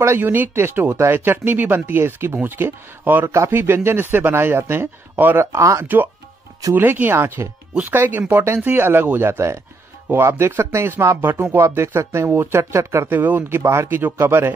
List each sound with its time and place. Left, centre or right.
0.0 s speech: right
0.8 s speech: right
1.1 s speech: right
5.4 s speech: right
6.7 s speech: right
13.1 s speech: right